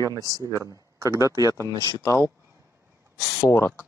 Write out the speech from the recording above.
Северный. Когда-то я там насчитал 40.